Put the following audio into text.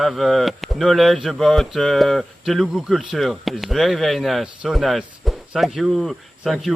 Have knowledge about Telugu culture. It's very, very nice, so nice. Thank you, thank you.